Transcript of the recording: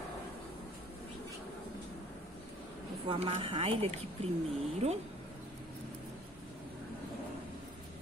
Eu vou amarrar ele aqui primeiro.